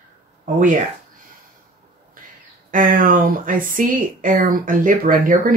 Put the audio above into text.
Oh yeah. I see a Libra, and they're going